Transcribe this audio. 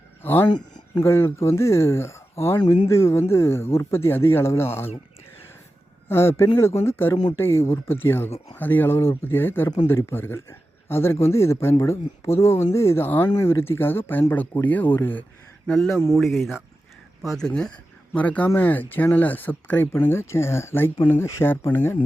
ஆண்களுக்கு வந்து ஆண் விந்து வந்து உற்பத்தி அதிக அளவில் ஆகும். பெண்களுக்கு வந்து கருமுட்டை உற்பத்தி ஆகும், அதிக அளவில் உற்பத்தியாகி கர்ப்பம் தரிப்பார்கள். அதற்கு வந்து இது பயன்படும். பொதுவாக வந்து இது ஆண்மை விருத்திக்காக பயன்படக்கூடிய ஒரு நல்ல மூலிகை தான். பார்த்துங்க. மறக்காமல் சேனலை சப்ஸ்கிரைப் பண்ணுங்கள், லைக் பண்ணுங்கள், ஷேர் பண்ணுங்கள்.